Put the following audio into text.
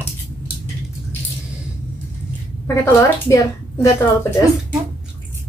Pakai telur biar nggak terlalu pedas.